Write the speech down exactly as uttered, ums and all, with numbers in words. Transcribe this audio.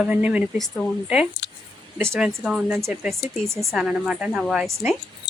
అవన్నీ వినిపిస్తూ ఉంటే డిస్టర్బెన్స్గా ఉందని చెప్పేసి తీసేసాను అనమాట నా వాయిస్ని.